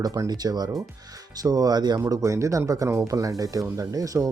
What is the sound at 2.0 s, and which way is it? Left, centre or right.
Speech, right.